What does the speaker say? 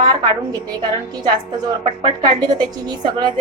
काढून घेते, कारण की जास्त जोर पटपट काढली तर त्याची ही सगळं.